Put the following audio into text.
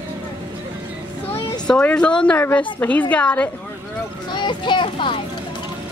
Sawyer's a little nervous, but he's got it. Sawyer's terrified.